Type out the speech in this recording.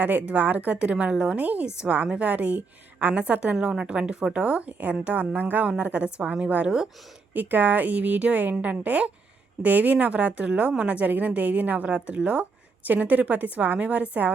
అదే ద్వారకా తిరుమలలోని స్వామివారి అన్నసత్రంలో ఉన్నటువంటి ఫోటో. ఎంతో అందంగా ఉన్నారు కదా స్వామివారు. ఇక ఈ వీడియో ఏంటంటే దేవీ నవరాత్రుల్లో, మొన్న జరిగిన దేవీ నవరాత్రుల్లో చిన్న తిరుపతి స్వామివారి సేవ.